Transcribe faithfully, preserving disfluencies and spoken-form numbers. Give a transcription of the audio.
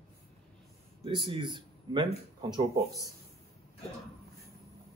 This is main control box.